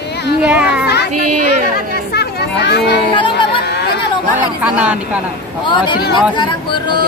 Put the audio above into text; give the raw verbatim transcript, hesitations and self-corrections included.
Iya. Aduh. Kalau nggak muat, kayaknya longgar Oh, yang kanan, di kanan. Oh, sini, oh, sini. Sekarang kurus.